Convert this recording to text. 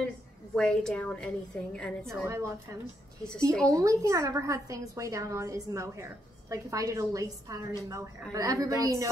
Weigh down anything, and it's No, I love him. He's a The only thing I've ever had things weigh down on is mohair. Like if I did a lace pattern in mohair, but everybody knows.